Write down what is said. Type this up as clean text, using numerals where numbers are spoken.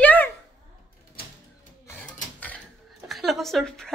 Yan! Akala ko surprise.